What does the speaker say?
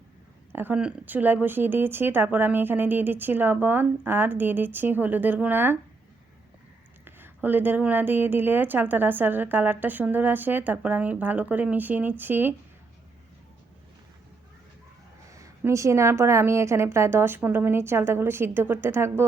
এখন চুলায় বসিয়ে দিয়েছি। তারপর আমি এখানে দিয়ে দিচ্ছি লবণ আর দিয়ে দিচ্ছি হলুদের গুঁড়া। হলুদের গুঁড়া দিয়ে দিলে চালতার আচারের কালারটা সুন্দর আসে। তারপর আমি ভালো করে মিশিয়ে নিচ্ছি। মিশিয়ে নেওয়ার পরে আমি এখানে প্রায় 10-15 মিনিট চালতাগুলো সিদ্ধ করতে থাকবো।